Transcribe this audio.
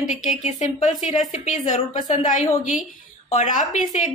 टिक्के की सिंपल सी रेसिपी ज़रूर पसंद आई होगी और आप भी इसे एक